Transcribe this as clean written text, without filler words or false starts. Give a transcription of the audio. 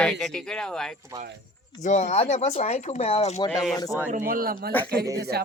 જો આને પાછું આંખમાં આવે મોટા માણસ. મોલ્લા માલિક આવી જશે.